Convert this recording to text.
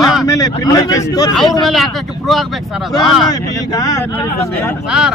ಮೇಲೆ criminal case. ಅವ್ರ ಮೇಲೆ ಹಾಕಕ್ಕೆ ಪ್ರೂವ್ ಆಗ್ಬೇಕು ಸರ್ ಅದು. ಈಗ ಸರ್.